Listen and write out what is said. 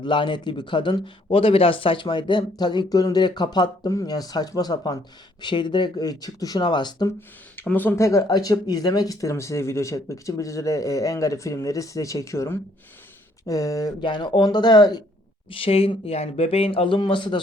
Lanetli bir kadın. O da biraz saçmaydı. Tabii ilk gördüm direkt kapattım. Yani saçma sapan bir şeydi, direkt çık tuşuna bastım. Ama sonra tekrar açıp izlemek isterim size video çekmek için. Bir süre en garip filmleri size çekiyorum. Yani onda da şeyin, yani bebeğin alınması da.